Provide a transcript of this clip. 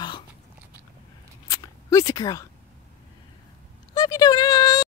Who's the girl? Love you, Donut.